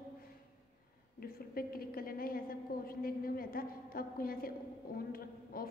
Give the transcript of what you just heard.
Default पे click कर लेना है। यहाँ से आपको ऑप्शन देखने को मिलता है, तो आपको यहाँ से ऑन ऑफ।